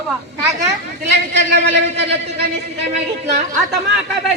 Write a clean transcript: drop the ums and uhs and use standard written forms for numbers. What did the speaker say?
का ग, तुला विचारलं, मला विचारलं, तू काय नेसली, काय मागितलं? आता मा काय बाई.